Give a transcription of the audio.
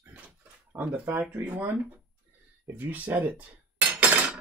On the factory one, if you set it